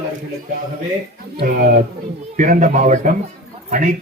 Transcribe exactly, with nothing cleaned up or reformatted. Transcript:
தொழிலாளர்களுக்காகவே அஹ், பிறந்த மாவட்டம். அனைத்து.